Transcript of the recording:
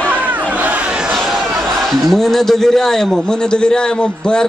Ми не довіряємо.